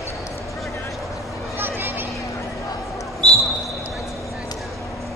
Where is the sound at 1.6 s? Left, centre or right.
Right.